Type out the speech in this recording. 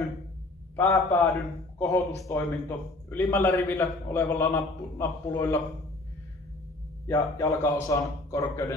Pääpäädyn kohotustoiminto ylimmällä rivillä olevalla nappuloilla ja jalkaosan korkeuden.